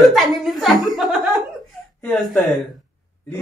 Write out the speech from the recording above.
Nilisema. Hairstyle.